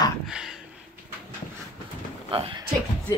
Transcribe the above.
Take this.